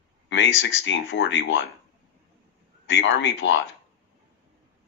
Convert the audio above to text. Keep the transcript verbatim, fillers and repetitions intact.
May sixteen forty-one. The Army Plot.